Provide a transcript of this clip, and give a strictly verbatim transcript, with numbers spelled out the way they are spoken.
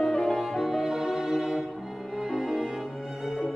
(no speech)